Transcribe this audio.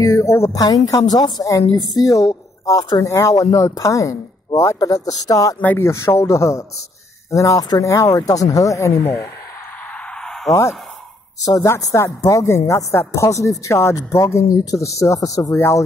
All the pain comes off and you feel after an hour no pain, right? But at the start, maybe your shoulder hurts. And then after an hour, it doesn't hurt anymore, right? So that's that bogging, that's that positive charge bogging you to the surface of reality.